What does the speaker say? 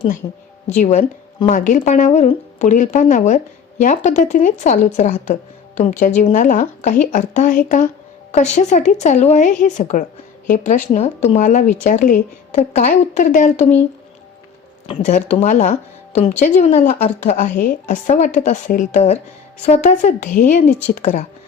नाही. जीवन मागील पानावरून पुढील पानावर या पद्धतीने चालूच राहतं. तुमच्या जीवनाला काही अर्थ आहे का? कशासाठी चालू आहे हे सगळं? हे प्रश्न तुम्हाला विचारले तर काय उत्तर द्याल तुम्ही? जर तुम्हाला तुमच्या जीवनाला अर्थ आहे असं वाटत असेल तर स्वतःचं ध्येय निश्चित करा.